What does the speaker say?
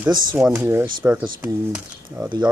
This one here, asparagus bean, the